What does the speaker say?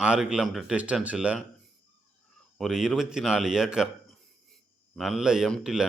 6 kilometre டிஸ்டன்ஸில் ஒரு 24 acre நல்ல எம்டி.